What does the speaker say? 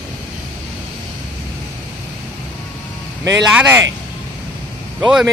Mê lá này. Rồi.